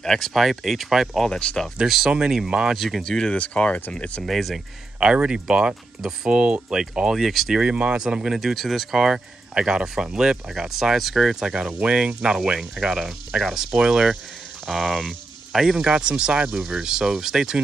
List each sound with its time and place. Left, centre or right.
0.0 s speech: centre
0.4 s speech: centre
1.3 s speech: centre
1.9 s speech: centre
2.7 s speech: centre
3.0 s speech: centre
4.3 s speech: centre
5.0 s speech: centre
7.5 s speech: right
8.0 s speech: centre
9.0 s speech: centre
14.7 s speech: centre
15.9 s speech: centre